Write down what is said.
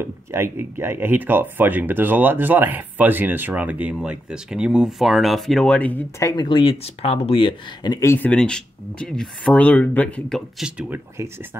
I hate to call it fudging, but there's a lot of fuzziness around a game like this. Can you move far enough? You know what? Technically, it's probably an eighth of an inch further, but go, just do it. Okay, it's not.